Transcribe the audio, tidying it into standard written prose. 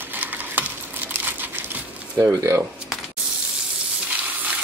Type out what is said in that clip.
There we go.